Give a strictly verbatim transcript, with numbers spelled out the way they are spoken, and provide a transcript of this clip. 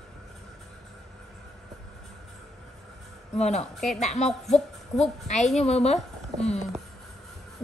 មើលណគេដាក់មកវុបវុបឯងមើលមើល។